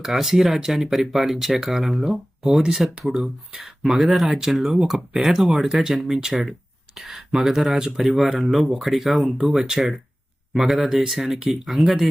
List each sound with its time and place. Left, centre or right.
0.0 s speech: centre